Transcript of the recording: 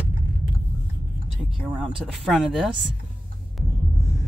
Take you around to the front of this.